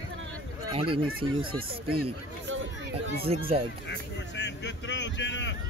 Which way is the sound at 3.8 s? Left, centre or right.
Left.